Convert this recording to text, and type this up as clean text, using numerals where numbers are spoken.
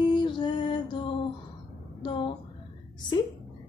Re, do, do, si.